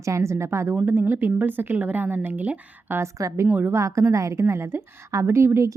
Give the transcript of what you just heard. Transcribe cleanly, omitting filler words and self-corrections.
Chance ഉണ്ട്. അപ്പോൾ അതുകൊണ്ട് നിങ്ങൾ പിമ്പിൾസ് ഒക്കെ ഉള്ളവരാണെന്നുണ്ടെങ്കിൽ സ്ക്രബിങ് ഒഴിവാക്കുന്നതായിരിക്കും നല്ലത്. അവിടെ ഇവിടേക്ക്.